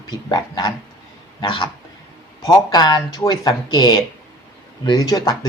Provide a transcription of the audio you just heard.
ผิดแบบนั้น นะครับ เพราะการช่วยสังเกต หรือช่วยตักเตือน